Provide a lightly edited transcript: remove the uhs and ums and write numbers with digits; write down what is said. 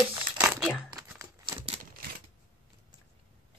Yeah.